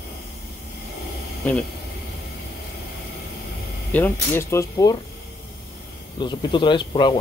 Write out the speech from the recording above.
Miren. ¿Vieron? Y esto es por, los repito otra vez, por agua.